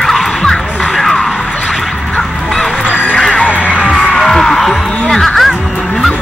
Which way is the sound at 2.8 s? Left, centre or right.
Left.